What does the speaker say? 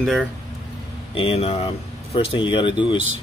There, and first thing you got to do is